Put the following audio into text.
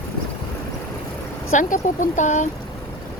Saan ka pupunta?